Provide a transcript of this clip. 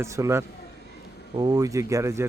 Solar, ওই যে গ্যারেজের।